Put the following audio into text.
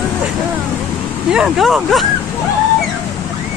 Yeah, go, go.